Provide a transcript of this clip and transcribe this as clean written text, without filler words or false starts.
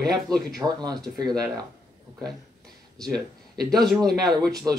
We have to look at your heart and lungs to figure that out, okay? That's good. It doesn't really matter which of those.